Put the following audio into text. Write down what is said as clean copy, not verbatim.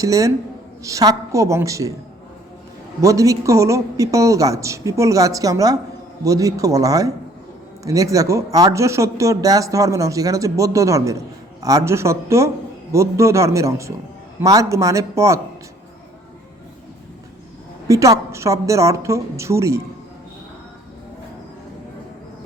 ছিলেন শাক্য বংশে। বোধিবৃক্ষ হলো পিপল গাছ, পিপল গাছকে আমরা বোধিবৃক্ষ বলা হয়। নেক্সট দেখো, আর্য সত্য ড্যাশ ধর্মের অংশ, এখানে হচ্ছে বৌদ্ধ ধর্মের, আর্য সত্য বৌদ্ধ ধর্মের অংশ। মার্গ মানে পথ। পিটক শব্দের অর্থ ঝুড়ি।